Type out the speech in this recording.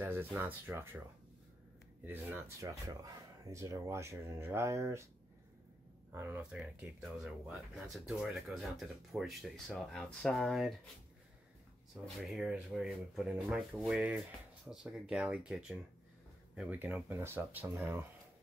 Says it's not structural. It is not structural. These are their washers and dryers. I don't know if they're going to keep those or what. That's a door that goes out to the porch that you saw outside. So over here is where you would put in a microwave. So it's like a galley kitchen. Maybe we can open this up somehow.